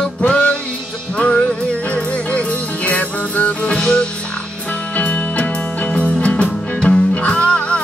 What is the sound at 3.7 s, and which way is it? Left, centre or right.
Music, centre.